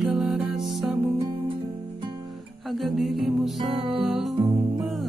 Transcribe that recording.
Segala rasamu agar dirimu selalu.